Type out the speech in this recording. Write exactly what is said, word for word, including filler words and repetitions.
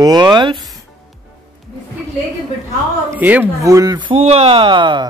Wolf biscuit लेके बिठाओ और ए वुल्फुआ।